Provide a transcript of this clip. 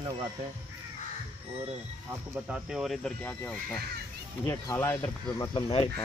उगाते हैं और आपको बताते हैं और इधर क्या क्या होता है। ये खाला इधर मतलब नहर।